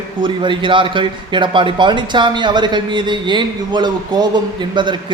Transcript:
கூறி வருகிறார்கள். எடப்பாடி பழனிசாமி அவர்கள் மீது ஏன் இவ்வளவு கோபம் என்பதற்கு